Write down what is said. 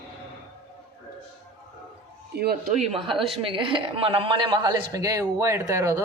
ಇವತ್ತು ಈ ಮಹಾಲಕ್ಷ್ಮಿಗೆ, ನಮ್ಮನೆ ಮಹಾಲಕ್ಷ್ಮಿಗೆ ಹೂವು ಇಡ್ತಾ ಇರೋದು.